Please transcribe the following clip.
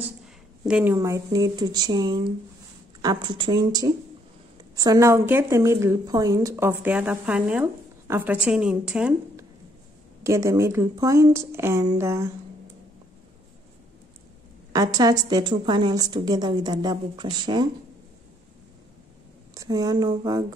Then you might need to chain up to 20. So now get the middle point of the other panel. After chaining 10, get the middle point and attach the two panels together with a double crochet. So yarn over,